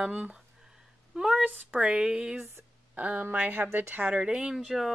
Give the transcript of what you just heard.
More sprays. I have the Tattered Angel.